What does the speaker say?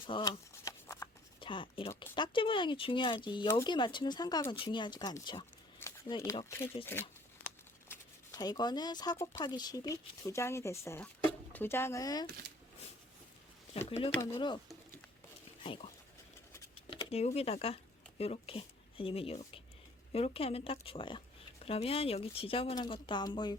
자, 이렇게 딱지 모양이 중요하지 여기 맞추는 삼각은 중요하지가 않죠. 그래서 이렇게 해주세요. 자, 이거는 4 곱하기 12 두 장이 됐어요. 두 장을 자, 글루건으로 아이고, 네, 여기다가 요렇게 아니면 요렇게 요렇게 하면 딱 좋아요. 그러면 여기 지저분한 것도 안 보이고.